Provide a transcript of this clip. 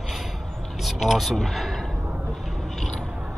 It's awesome.